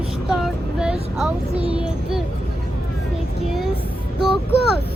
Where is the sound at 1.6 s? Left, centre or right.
Right.